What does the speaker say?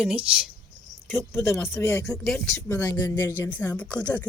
Hiç kök budaması veya köklerini çırpmadan göndereceğim sana. Bu kılcal.